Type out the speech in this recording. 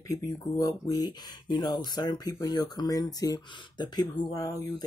People you grew up with, you know, certain people in your community, the people who wrong you.